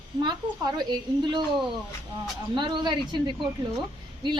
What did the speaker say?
మాకు ఇందులో ఎంఆర్ఓ గారు ఇచ్చిన రిపోర్ట్లో వీళ్ళు.